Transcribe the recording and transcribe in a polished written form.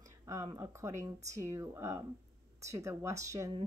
According to the Western.